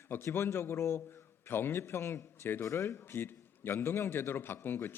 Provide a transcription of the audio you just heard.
기본적으로 병립형 제도를 연동형 제도로 바꾼 그